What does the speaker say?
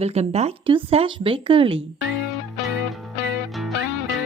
Welcome back to Sash by Curly.